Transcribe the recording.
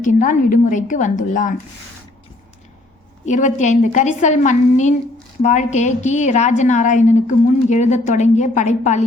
இருக்கின்றான், விடுமுறைக்கு வந்துள்ளான். 25. கரிசல் மண்ணின் வாழ்க்கையை கி. ராஜநாராயணனுக்கு முன் எழுதத் தொடங்கிய படைப்பாளி.